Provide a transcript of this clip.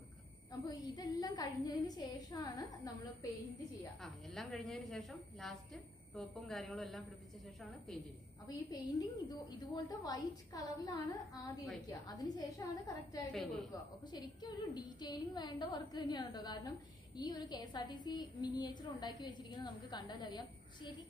അപ്പൊ ഇതെല്ലാം കഴിഞ്ഞതിന് ശേഷമാണ് നമ്മൾ പെയിന്റ് ചെയ്യുക. എല്ലാം കഴിഞ്ഞതിന് ശേഷം ലാസ്റ്റ് ടോപ്പും കാര്യങ്ങളും എല്ലാം പിടിപ്പിച്ച ശേഷമാണ് പെയിന്റ് ചെയ്യുന്നത്. അപ്പൊ ഈ പെയിന്റിങ് ഇതുപോലത്തെ വൈറ്റ് കളറിലാണ് ആദ്യം ഇരിക്കുക, അതിനുശേഷമാണ് കറക്റ്റ് ആയിട്ട് കൊടുക്കുക. അപ്പൊ ശരിക്കും ഒരു ഡീറ്റെയിലിംഗ് വേണ്ട വർക്ക് തന്നെയാണ് കേട്ടോ. കാരണം ഈ ഒരു KSRTC miniature ഉണ്ടാക്കി വെച്ചിരിക്കുന്നത് നമുക്ക് കണ്ടാലറിയാം. ശരിക്കും.